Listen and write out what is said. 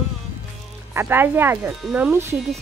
Rapaziada, não me xingue.